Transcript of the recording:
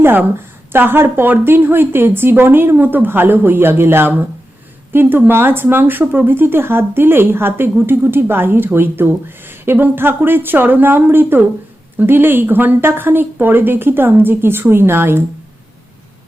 তাহার পরদিন হইতে জীবনের মতো ভালো হইয়া গেলাম। কিন্তু মাছ মাংস প্রভৃতিতে হাত দিলেই হাতে গুটি গুটি বাহির হইত এবং ঠাকুরের চরণামৃত দিলেই ঘণ্টাখানেক পরে দেখিতাম যে কিছুই নাই।